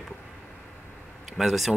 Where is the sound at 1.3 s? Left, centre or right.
Centre.